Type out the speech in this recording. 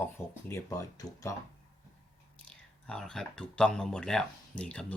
ออก 6 เรียบร้อยถูกต้อง เอาละครับถูกต้องมาหมดแล้วนี่คำนวณ